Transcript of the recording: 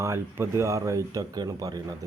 40 ആ റേറ്റൊക്കെയാണ് പറയണത്.